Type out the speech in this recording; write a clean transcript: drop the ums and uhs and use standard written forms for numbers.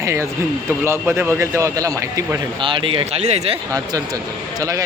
नाही अजून. तो ब्लॉगमध्ये बघेल तेव्हा त्याला माहिती पडेल. हा, ठीक आहे, खाली जायचं आहे. हा, चल चल चल, चला. काय?